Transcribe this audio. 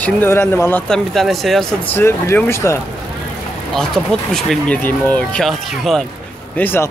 Şimdi öğrendim, Allah'tan bir tane seyyar satıcısı biliyormuş da ahtapotmuş benim yediğim o kağıt gibi olan. Neyse.